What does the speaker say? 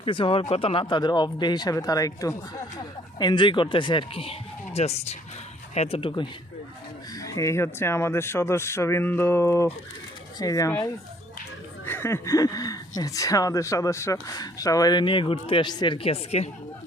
কিছু হওয়ার কথা না, তাদের অফ ডে হিসাবে তারা একটু এনজয় করতেছে আর কি, জাস্ট এতটুকুই। এই হচ্ছে আমাদের সদস্যবৃন্দ, এই যে হচ্ছে আমাদের সদস্য, সবাই নিয়ে ঘুরতে আসছি আর কি আজকে।